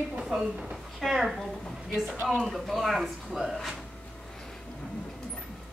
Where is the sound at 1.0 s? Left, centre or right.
Centre.